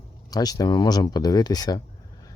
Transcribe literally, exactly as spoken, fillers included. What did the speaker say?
Бачите, ми можемо подивитися.